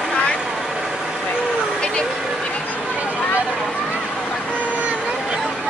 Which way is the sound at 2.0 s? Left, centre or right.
Centre.